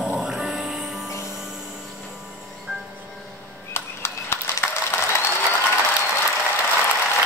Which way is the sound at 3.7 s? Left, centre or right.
Left.